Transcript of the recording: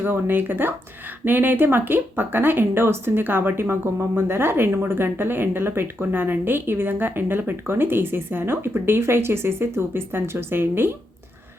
ఉన్నాయి కదా. నేనైతే మాకు పక్కన ఎండ వస్తుంది కాబట్టి మా గుమ్మం ముందర 2-3 గంటలు ఎండలో పెట్టుకున్నానండి. ఈ విధంగా ఎండలో పెట్టుకొని తీసేసాను. ఇప్పుడు డీప్ ఫ్రై చేసేసి చూపిస్తాను, చూసేయండి.